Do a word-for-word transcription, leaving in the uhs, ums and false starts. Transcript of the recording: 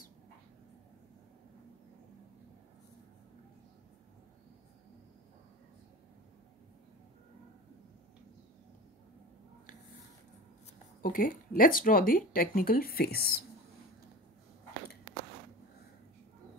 Okay, let's draw the technical face.